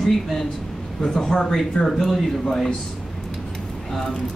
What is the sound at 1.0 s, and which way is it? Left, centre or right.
Speech, centre.